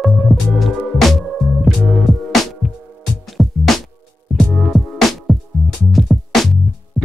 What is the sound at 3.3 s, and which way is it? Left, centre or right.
Music, centre.